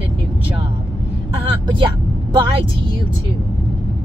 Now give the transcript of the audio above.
A new job. Yeah, bye to you too.